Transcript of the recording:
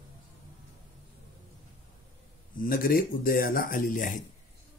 नगरे उदयाला आलेली आहेत.